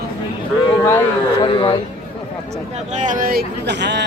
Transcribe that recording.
ও ভাই, সরি ভাই। আচ্ছা।